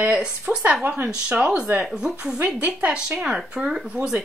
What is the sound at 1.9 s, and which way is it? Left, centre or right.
Speech, centre.